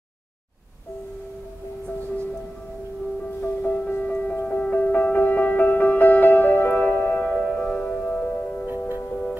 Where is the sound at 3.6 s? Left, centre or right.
Left.